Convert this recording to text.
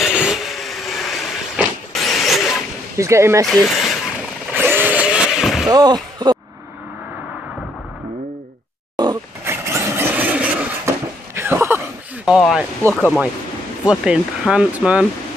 He's getting messy. Oh. Alright, look at my flipping pants, man.